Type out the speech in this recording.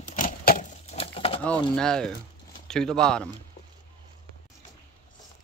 Oh no, to the bottom.